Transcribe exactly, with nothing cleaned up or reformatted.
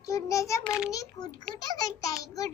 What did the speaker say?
चुन्याच्या मंदी गुटगुट करताय. गुट.